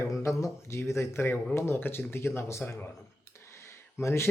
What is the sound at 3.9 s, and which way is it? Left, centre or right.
Speech, left.